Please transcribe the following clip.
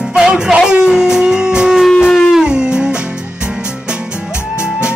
Van goud.